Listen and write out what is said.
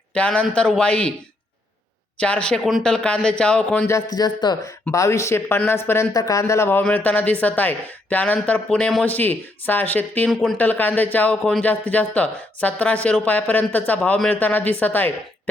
त्यानंतर वाई 400 क्विंटल कांद्याची आवक होऊन जास्तीत जास्त 2250पर्यंत कांद्याला भाव मिळताना दिसत आहे. त्यानंतर पुणे मोशी 603 क्विंटल कांद्याची आवक होऊन जास्तीत जास्त 1700 रुपयापर्यंतचा भाव मिळताना दिसत आहे.